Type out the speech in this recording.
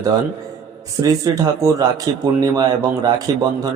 শ্রী শ্রী ঠাকুর রাখি পূর্ণিমা এবং রাখি বন্ধন।